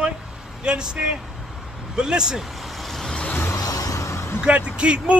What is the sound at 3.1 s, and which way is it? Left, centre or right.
Vehicle, centre.